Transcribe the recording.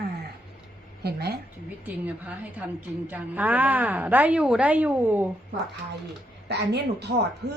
เห็นไหม ชีวิตจริงอะพระให้ทำจริงจัง ได้อยู่ได้อยู่ ปลอดภัย แต่อันเนี้ยหนูถอดเพื่อ